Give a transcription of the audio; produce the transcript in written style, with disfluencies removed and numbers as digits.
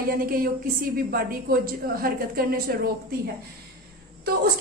यानी कि ये किसी भी बॉडी को हरकत करने से रोकती है। तो उस।